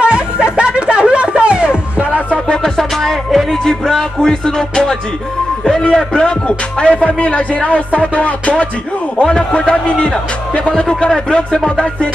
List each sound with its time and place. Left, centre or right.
0.0 s a sound: right
2.3 s music: centre
3.6 s music: centre